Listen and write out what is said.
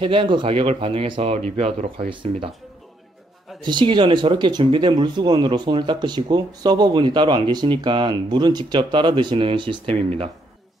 최대한 그 가격을 반영해서 리뷰하도록 하겠습니다. 드시기 전에 저렇게 준비된 물수건으로 손을 닦으시고 서버분이 따로 안 계시니까 물은 직접 따라 드시는 시스템입니다.